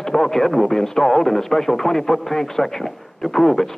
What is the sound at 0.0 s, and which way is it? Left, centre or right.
Speech, centre.